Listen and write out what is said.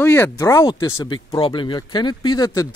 So yeah, drought is a big problem here. Can it be that the